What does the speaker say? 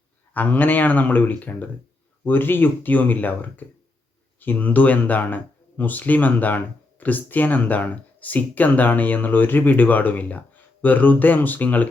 അങ്ങനെയാണ് നമ്മൾ വിളിക്കേണ്ടത്. ഒരു യുക്തിയുമില്ല അവർക്ക്. ഹിന്ദു എന്താണ്, മുസ്ലിം എന്താണ്, ക്രിസ്ത്യൻ എന്താണ്, സിഖ് എന്താണ് എന്നുള്ള ഒരു പിടിപാടുമില്ല. വെറുതെ മുസ്ലിങ്ങൾക്ക്.